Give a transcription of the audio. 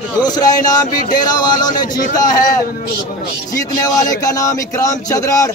दूसरा इनाम भी डेरा वालों ने जीता है। जीतने वाले का नाम इकराम चदरड़।